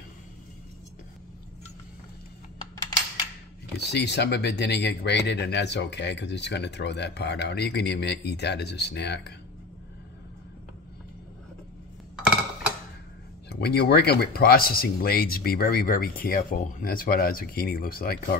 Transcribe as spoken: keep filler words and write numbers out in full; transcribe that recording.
You can see some of it didn't get grated, and that's okay because it's gonna throw that part out. You can even eat that as a snack. So when you're working with processing blades, be very, very careful. That's what our zucchini looks like.